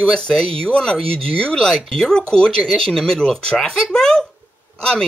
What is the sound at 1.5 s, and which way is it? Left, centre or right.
Speech, centre.